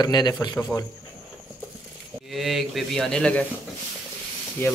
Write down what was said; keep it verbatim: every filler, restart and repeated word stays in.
करने दें first of all. ये एक बेबी आने लगा है। ये।